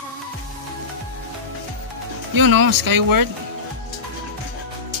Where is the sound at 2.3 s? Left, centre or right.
Right.